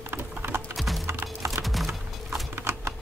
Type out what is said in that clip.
(no speech)